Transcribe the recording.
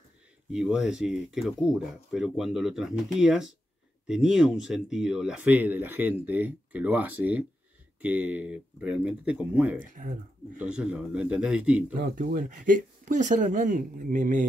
Y vos decís, qué locura, pero cuando lo transmitías, tenía un sentido la fe de la gente que lo hace, que realmente te conmueve. Claro. Entonces lo entendés distinto. No, qué bueno. Puede ser, Hernán, me